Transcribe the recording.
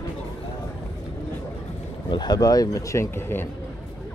والحبايب متشنكحين.